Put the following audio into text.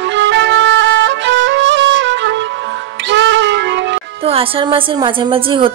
তো আষাঢ় মাসের মাঝামাঝি।